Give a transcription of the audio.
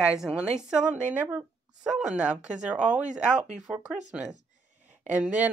Guys, and when they sell them, they never sell enough because they're always out before Christmas. And then